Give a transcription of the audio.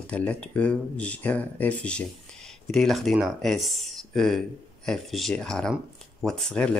مثلث EFG. إذا إلا خدينا SEFG هرم هو التصغير.